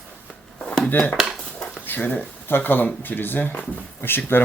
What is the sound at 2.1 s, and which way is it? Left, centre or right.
Speech, left.